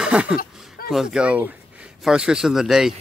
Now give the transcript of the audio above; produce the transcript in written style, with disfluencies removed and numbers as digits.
Let's go. First fish of the day.